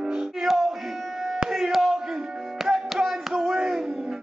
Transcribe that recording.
The organ that grinds the wind.